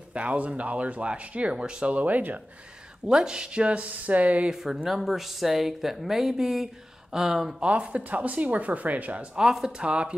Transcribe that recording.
$1,000 last year and we're solo agent. Let's just say for numbers sake that maybe off the top, let's say you work for a franchise. Off the top,